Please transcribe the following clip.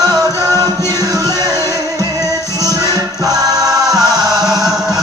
Don't you let it slip by.